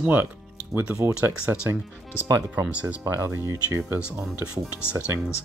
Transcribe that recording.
Work with the vortex setting, despite the promises by other YouTubers on default settings.